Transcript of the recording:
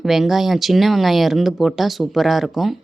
வெங்காயம், சின்ன வெங்காயம் இருந்து போட்டால் சூப்பராக இருக்கும்.